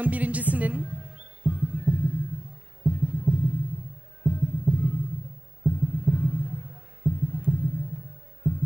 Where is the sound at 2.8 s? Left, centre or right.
Right.